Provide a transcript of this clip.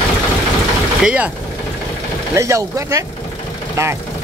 Kỹ à, lấy dầu quét hết. Đây.